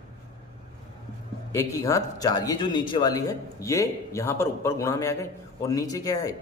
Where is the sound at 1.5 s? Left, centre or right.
Centre.